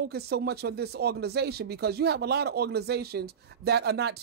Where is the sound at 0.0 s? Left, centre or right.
Right.